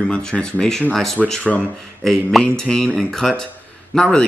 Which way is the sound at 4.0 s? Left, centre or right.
Centre.